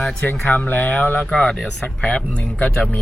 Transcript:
เชียงคำแล้วแล้วก็เดี๋ยวสักแป๊บหนึ่งก็จะมี